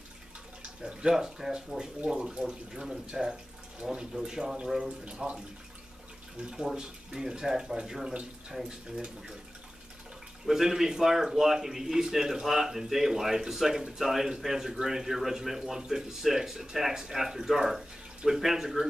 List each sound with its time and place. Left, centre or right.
1.1 s a man's voice: centre
4.8 s speech: right
6.5 s a man's voice: centre
8.1 s speech: right
8.5 s a man's voice: centre
10.4 s a man's voice: centre